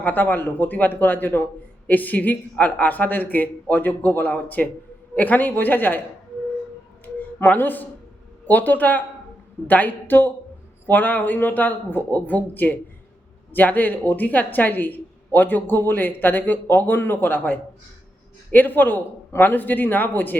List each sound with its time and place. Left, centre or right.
0.0 s a woman's voice: left
7.0 s a sound: left
8.4 s a woman's voice: left